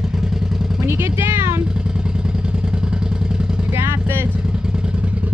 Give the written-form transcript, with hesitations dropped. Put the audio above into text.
When you get down, you're gonna have to.